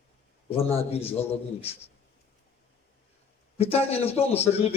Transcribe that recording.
Вона більш головніша. Питання не в тому, що люди.